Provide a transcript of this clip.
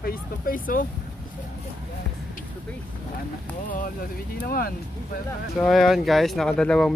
Face to face, oh. Face to face. Anak mo, si Vicky naman. So ayun guys, nakadalawang